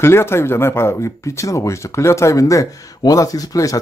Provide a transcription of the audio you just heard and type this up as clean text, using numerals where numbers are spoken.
Glare 타입이잖아요. 봐요. 비치는 거 보이시죠? Glare 타입인데 워낙 디스플레이.